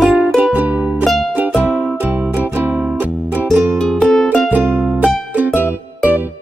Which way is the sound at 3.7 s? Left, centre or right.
Centre.